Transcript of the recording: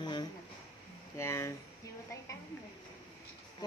Dạ. Chưa tới khám rồi.